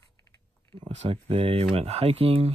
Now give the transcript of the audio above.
Looks like they went hiking.